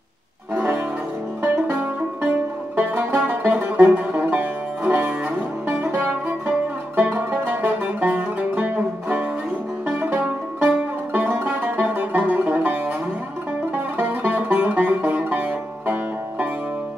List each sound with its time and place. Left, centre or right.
2.7 s music: right
9.8 s banjo: right
11.1 s music: right
13.9 s music: right